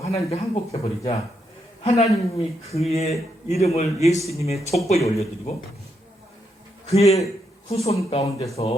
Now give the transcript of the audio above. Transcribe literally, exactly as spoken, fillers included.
하나님께 항복해버리자 하나님이 그의 이름을 예수님의 족보에 올려드리고 그의 후손 가운데서.